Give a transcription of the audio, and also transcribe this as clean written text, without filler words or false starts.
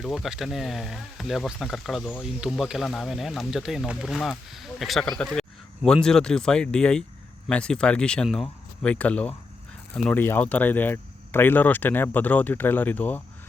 ಇಡುವಕ್ಕಷ್ಟೇ ಲೇಬರ್ಸ್ನ ಕರ್ಕೊಳ್ಳೋದು, ಇನ್ನು ತುಂಬೋಕೆಲ್ಲ ನಾವೇ. ನಮ್ಮ ಜೊತೆ ಇನ್ನೊಬ್ರನ್ನ ಎಕ್ಸ್ಟ್ರಾ ಕರ್ಕೊತೀವಿ. 1035 DI Massey ಫರ್ಗ್ಯೂಸನ್ನು vehicle ನೋಡಿ ಯಾವ ಥರ ಇದೆ. ಟ್ರೈಲರು ಅಷ್ಟೇ, ಭದ್ರಾವತಿ ಟ್ರೈಲರ್ ಇದು.